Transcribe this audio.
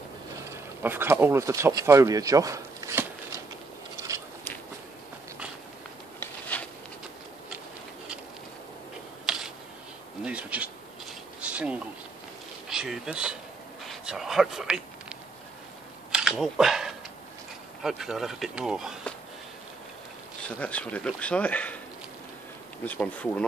I've cut all of the top foliage off. And these were just single tubers. So hopefully I'll have a bit more. So that's what it looks like. This one fallen